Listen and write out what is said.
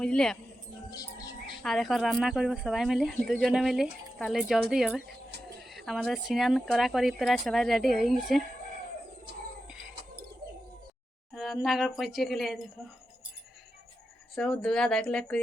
বুঝলে? আর এখন রান্না করবো সবাই মিলে, দুজনে মিলে, তাহলে জলদি হবে। আমাদের স্নান করা করি প্রায় সবাই রেডি হয়ে গেছে। রান্নাঘর পৌঁছে গেলে দেখো সব দুয়া দেখলে।